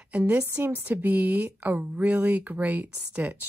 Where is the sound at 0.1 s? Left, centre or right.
Right.